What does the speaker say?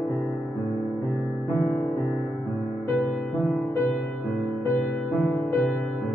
(no speech)